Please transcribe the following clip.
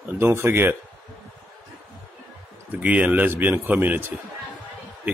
And don't forget the gay and lesbian community.